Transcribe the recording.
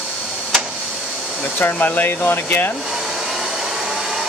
I'm going to turn my lathe on again.